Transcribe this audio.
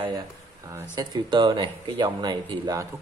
Set filter này, cái dòng này thì là thuốc.